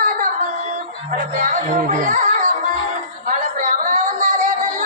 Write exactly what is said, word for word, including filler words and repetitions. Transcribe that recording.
వాళ్ళ ప్రేమ వాళ్ళ ప్రేమలో ఉన్నదే.